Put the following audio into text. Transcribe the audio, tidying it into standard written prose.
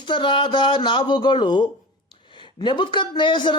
ಕ್ರಿಸ್ತರಾದ ನಾವುಗಳು ನೆಬೂಕದ್ನೆಚ್ಚರನ.